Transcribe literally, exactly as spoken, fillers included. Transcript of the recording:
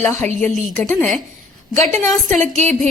ಹಳ್ಳಿಯಲ್ಲಿ ಘಟನೆ. ಘಟನಾ ಸ್ಥಳಕ್ಕೆ.